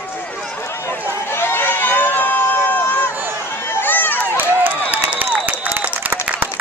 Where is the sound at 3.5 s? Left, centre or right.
Left.